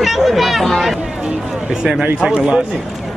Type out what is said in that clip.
Hey Sam, how are you taking the loss?